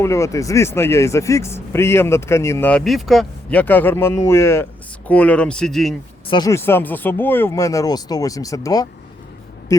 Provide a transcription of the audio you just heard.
Звісно, є ізофікс, приємна тканинна обивка, яка гармонує з кольором сидінь. Сажусь сам за собою, в мене рост 182.